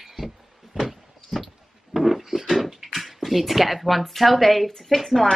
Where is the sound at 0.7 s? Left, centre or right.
Centre.